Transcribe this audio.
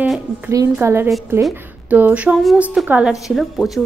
Green কালারের clay, তো সমস্ত কালার ছিল, প্রচুর।